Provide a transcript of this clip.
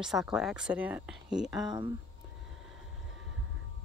Motorcycle accident. He